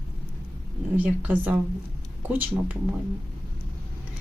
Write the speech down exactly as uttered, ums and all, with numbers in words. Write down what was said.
Як казав Кучма, по-моєму.